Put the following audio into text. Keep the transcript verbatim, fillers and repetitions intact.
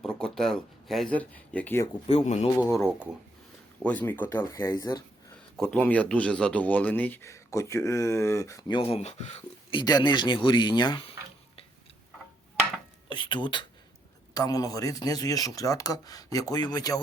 Про котел Хейзер, який я купив минулого року. Ось мій котел Хейзер. Котлом я дуже задоволений. Кот... Е, в нього йде нижнє горіння. Ось тут. Там воно горить, знизу є шуфлядка, якою витягує.